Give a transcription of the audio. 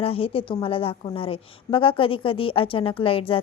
आहे ते तुम्हाला दाखवणार आहे. बघा, कधी कधी अचानक लाईट जाते.